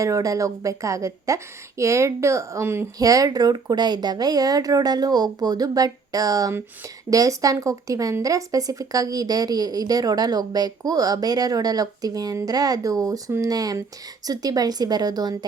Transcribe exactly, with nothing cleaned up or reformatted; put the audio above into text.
ರೋಡಲ್ಲಿ ಹೋಗಬೇಕಾಗತ್ತೆ. ಎರಡು ಎರಡು ರೋಡ್ ಕೂಡ ಇದ್ದಾವೆ, ಎರಡು ರೋಡಲ್ಲೂ ಹೋಗ್ಬೋದು. ಬಟ್ ದೇವಸ್ಥಾನಕ್ಕೆ ಹೋಗ್ತೀವಿ ಅಂದರೆ ಸ್ಪೆಸಿಫಿಕ್ಕಾಗಿ ಇದೇ ರೀ ಇದೇ ರೋಡಲ್ಲಿ ಹೋಗಬೇಕು. ಬೇರೆ ರೋಡಲ್ಲಿ ಹೋಗ್ತೀವಿ ಅಂದರೆ ಅದು ಸುಮ್ಮನೆ ಸುತ್ತಿ ಬಳಸಿ ಬರೋದು ಅಂತ.